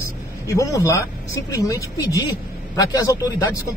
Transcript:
E vamos lá simplesmente pedir para que as autoridades